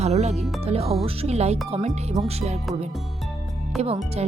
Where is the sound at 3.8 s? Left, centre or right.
Right.